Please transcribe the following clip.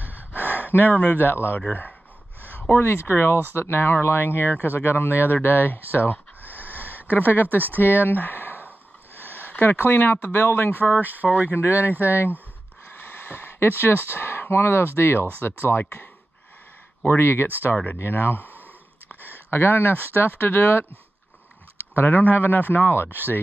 Never moved that loader. Or these grills that now are laying here because I got them the other day. So, gonna pick up this tin. Gotta clean out the building first before we can do anything. It's just one of those deals that's like, where do you get started, you know? I got enough stuff to do it, but I don't have enough knowledge, see?